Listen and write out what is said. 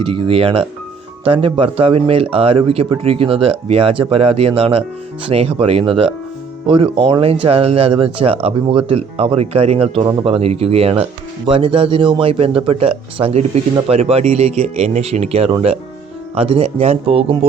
ഇരിക്കുകയാണ്. തന്റെ ഭർത്താവിന്മേൽ ആരോപിക്കപ്പെട്ടിരിക്കുന്നത് വ്യാജ പരാതിയെന്നാണ് സ്നേഹ പറയുന്നത്. ഒരു ഓൺലൈൻ ചാനലിന് അനുവദിച്ച അഭിമുഖത്തിൽ അവർ ഇക്കാര്യങ്ങൾ തുറന്നു പറഞ്ഞിരിക്കുകയാണ്. വനിതാ ദിനവുമായി ബന്ധപ്പെട്ട് സംഘടിപ്പിക്കുന്ന പരിപാടിയിലേക്ക് എന്നെ ക്ഷണിക്കാറുണ്ട്. അതിന് ഞാൻ പോകുമ്പോൾ.